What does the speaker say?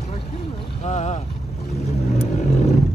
Ha, ha.